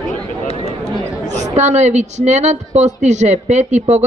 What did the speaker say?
Stanojević Nenad postiže peti pogodak.